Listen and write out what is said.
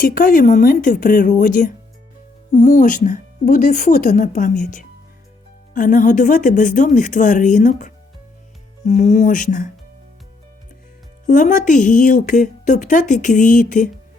Цікаві моменти в природі. Можна, буде фото на пам'ять. А нагодувати бездомних тваринок можна. Ламати гілки, топтати квіти.